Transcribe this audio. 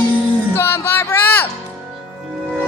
Go on, Barbara!